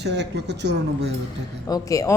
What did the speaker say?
1,94,000 টাকা। ওকে।